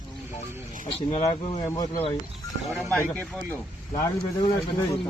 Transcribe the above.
ఆ చిన్న లాకు ఏం పోతున్నావు అవి? ఎవరమ్మా ఐకేపోళ్ళు? లారీలు పెద్దగా ఉన్నాయి, పెద్దవి.